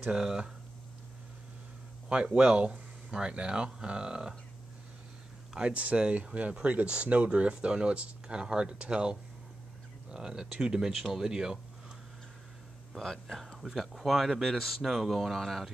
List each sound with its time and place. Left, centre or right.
0.1 s speech: right
2.0 s speech: right
5.6 s speech: right
12.9 s speech: centre
13.6 s speech: centre